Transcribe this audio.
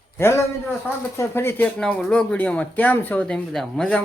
Hello મિત્રો, સ્વાગત છે ફરીથી એક નવો વ્લોગ વિડીયોમાં. કેમ છો તેમ બધા મજા?